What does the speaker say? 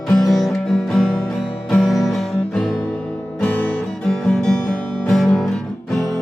(no speech)